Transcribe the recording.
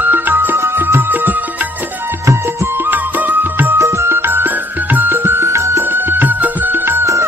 (no speech)